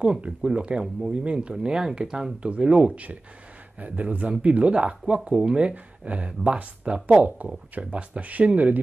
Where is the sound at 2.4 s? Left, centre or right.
Right.